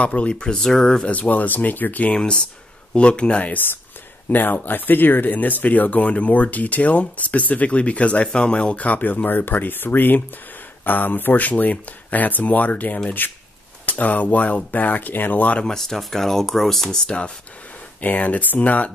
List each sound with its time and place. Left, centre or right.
0.0 s speech: left
1.1 s speech: left
2.1 s speech: centre
4.3 s speech: left
15.6 s speech: centre
17.0 s speech: left
18.0 s speech: left